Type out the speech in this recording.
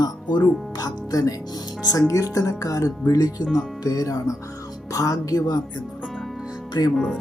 ഒരു ഭക്തനെ സങ്കീർത്തനക്കാരൻ വിളിക്കുന്ന പേരാണ് ഭാഗ്യവാൻ എന്നുള്ളത്. പ്രിയമുള്ളവർ,